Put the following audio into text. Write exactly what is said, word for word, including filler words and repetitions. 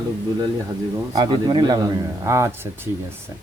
দুলালি হাজীগঞ্জ। আদিতমারি, লালমনিরহাট। আচ্ছা, ঠিক আছে।